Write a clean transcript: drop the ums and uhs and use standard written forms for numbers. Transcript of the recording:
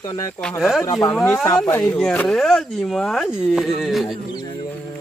ତ ନାଇଁ କହ, ପୁରା ବାହ୍ମଣୀ ସାପ। ନାଇଁ ରେ, ଯିମା ଇଏ।